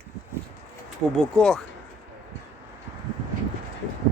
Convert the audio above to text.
По боках.